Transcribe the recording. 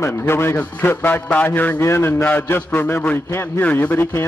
And he'll make a trip back by here again. And just remember, he can't hear you, but he can.